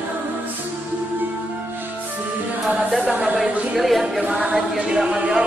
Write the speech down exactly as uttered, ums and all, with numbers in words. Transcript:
Selamat datang Bapak Ibu sekalian, jemaah haji yang dirahmati Allah.